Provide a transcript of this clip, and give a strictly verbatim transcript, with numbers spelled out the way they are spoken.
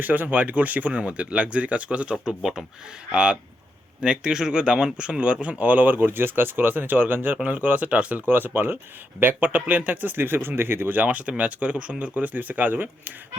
পাচ্ছেন white gold শিফনের মধ্যে লাক্সারি কাজ করা আছে top to bottom. আর নেক থেকে শুরু করে দামান portion, lower portion all over gorgeous কাজ করা আছে। নিচে অর্গানজার প্যানেল করা আছে, টার্সেল করা আছে পার্লের। ব্যাক পার্টটা প্লেন থাকছে। স্লিভসের পোর্শন দেখিয়ে দিব, জামার সাথে ম্যাচ করে খুব সুন্দর করে স্লিভসে কাজ হবে।